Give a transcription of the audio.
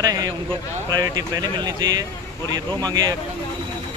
रहे हैं उनको प्रायोरिटी पहले मिलनी चाहिए और ये दो मांगे।